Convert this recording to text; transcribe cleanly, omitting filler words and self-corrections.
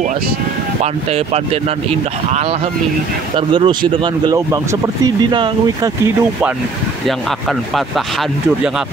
Luas, pantai-pantai nan indah alami tergerus dengan gelombang seperti dinamika kehidupan yang akan patah hancur, yang